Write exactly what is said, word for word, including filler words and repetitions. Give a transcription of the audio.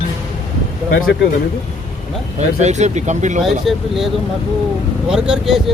Fire safety ఉందా మీకు? Fire safety company లోపల. ఫైర్ సేఫ్టీ లేదు మాకు. Worker case.